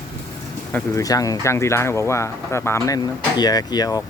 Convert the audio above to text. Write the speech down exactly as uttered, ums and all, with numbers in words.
ก็คือช่างช่างที่ร้านก็บอกว่าถ้าปาล์มแน่นนะเกียร์เกียร์ออก